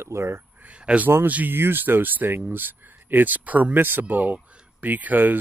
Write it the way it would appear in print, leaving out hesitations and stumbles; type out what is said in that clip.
Hitler, as long as you use those things, it's permissible because